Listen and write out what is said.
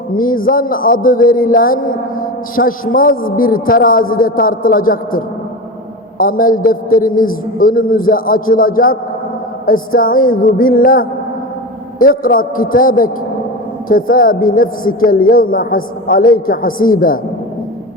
Mizan adı verilen şaşmaz bir terazide tartılacaktır. Amel defterimiz önümüze açılacak. Estaizu billah. İkra kitabek kefâ bi nefsikel yevme aleyke hasibe.